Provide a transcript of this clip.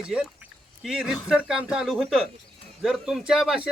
की रितसर काम चालू होतं. जर तुमच्या भाषेत.